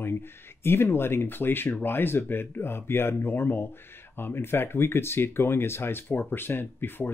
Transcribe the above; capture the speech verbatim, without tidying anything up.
Even letting inflation rise a bit uh, beyond normal. Um, in fact, we could see it going as high as four percent before.